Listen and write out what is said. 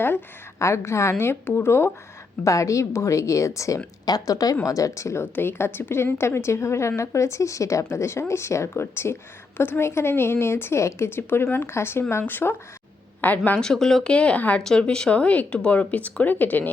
আর ঘ্রাণে পুরো বাড়ি ভরে গিয়েছে, এতটাই মজার ছিল। তো এই কাচ্চি বিরিয়ানিটা আমি যেভাবে রান্না করেছি সেটা আপনাদের সঙ্গে শেয়ার করছি। প্রথমে এখানে নিয়ে নিয়েছি 1 কেজি পরিমাণ খাসির মাংস, আর মাংসগুলোকে হাড় চর্বি সহ একটু বড় পিস করে কেটে নিয়ে।